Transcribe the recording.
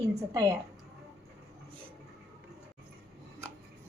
Inch तयार.